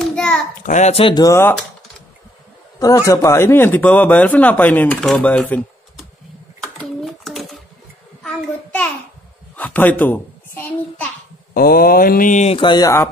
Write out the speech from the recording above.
Sendok. Kayak cedok. Terus ada apa? Ini yang dibawa Mbak Elvin apa ini bawa Mbak Elvin? Ini kayak anggo teh. Apa itu? Seni teh. Oh, ini kayak apa?